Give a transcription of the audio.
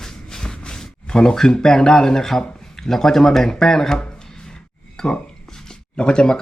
พอเราคลึงแป้งได้แล้วนะครับเราก็จะมาแบ่งแป้งนะครับ ก็ เราก็จะมา